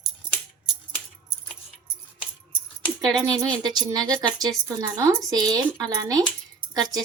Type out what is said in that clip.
ఇక్కడ నేను ఎంత చిన్నగా కట్ చేసుకున్నానో సేమ్ అలానే కట్.